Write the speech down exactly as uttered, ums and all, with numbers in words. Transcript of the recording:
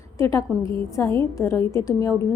ते टाकून घ्यायचं आहे. तर इथे तुम्ही आवडीनुसार.